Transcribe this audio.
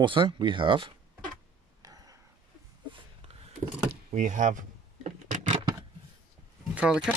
Also, we have Charlie.